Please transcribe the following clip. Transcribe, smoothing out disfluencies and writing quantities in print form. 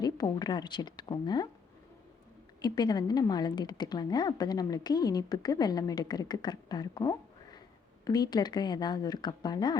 பவுடரை அரைச்சி எடுத்துக்கோங்க. இப்போ இதை வந்து நம்ம அளந்து எடுத்துக்கலாங்க. அப்போ தான் நம்மளுக்கு இனிப்புக்கு வெல்லம் எடுக்கிறதுக்கு கரெக்டாக இருக்கும். வீட்டில் இருக்கிற ஏதாவது ஒரு கப்பால்.